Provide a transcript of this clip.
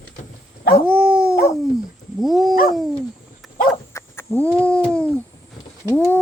오, 오, 오, 오.